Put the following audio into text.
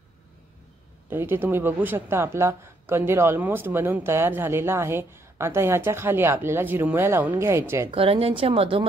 तर इथे तुम्ही बघू शकता आपला कंदील ऑलमोस्ट बनवून तयार झालेला आहे. आता ह्याच्या खाली आपल्याला झिरमुळ्या लावून घ्यायच्या आहेत. करंज्यांच्या मधोमध.